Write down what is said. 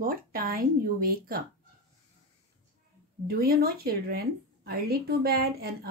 What time you wake up? Do you know, children, early to bed and